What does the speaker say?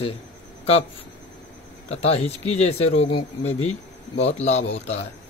कफ तथा हिचकी जैसे रोगों में भी बहुत लाभ होता है।